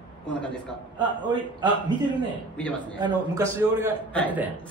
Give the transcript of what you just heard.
こんな感じですか？あ、俺、あ、見てるね。見てますね。昔俺がやってたやん。